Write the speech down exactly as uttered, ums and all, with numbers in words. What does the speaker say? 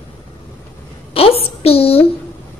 S P.